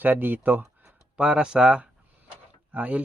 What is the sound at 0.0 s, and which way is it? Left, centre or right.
Speech, right.